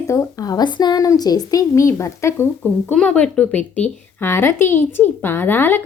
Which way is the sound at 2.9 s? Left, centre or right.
Centre.